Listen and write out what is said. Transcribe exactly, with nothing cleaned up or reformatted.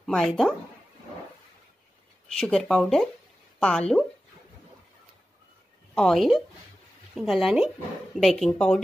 మైదా, sugar powder, పాలు, oil, ఇంకా అలానే బేకింగ్ పౌడర్.